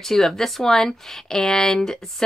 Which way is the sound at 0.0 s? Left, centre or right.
Centre.